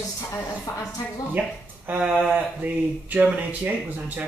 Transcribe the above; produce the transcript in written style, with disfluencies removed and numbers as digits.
As tag as well. Yep. The German 88 was anti.